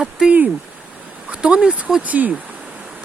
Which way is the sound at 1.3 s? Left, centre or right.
Right.